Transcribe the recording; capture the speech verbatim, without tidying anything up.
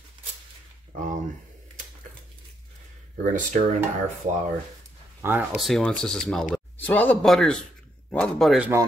Um, we're gonna stir in our flour. All right, I'll see you once this is melted. So while the butter's while the butter's melting,